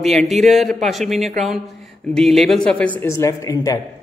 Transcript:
The anterior partial veneer crown, the labial surface is left intact.